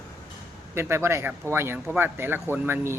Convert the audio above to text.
เป็นไปบ่ได้ครับ เพราะว่าหยัง เพราะว่าแต่ละคนมันมี